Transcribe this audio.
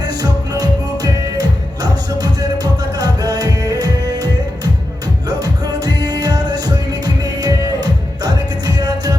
স্বপ্ন বুকে, লাল সবুজের পতাকা গায়ে, লক্ষ জিয়ার সৈনিক নিয়ে তারেক জিয়া।